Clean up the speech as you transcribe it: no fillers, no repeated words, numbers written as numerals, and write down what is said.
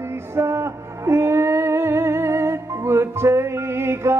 Lisa, it would take.